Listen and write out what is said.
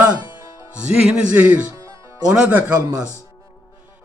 Zihni zehir ona da kalmaz.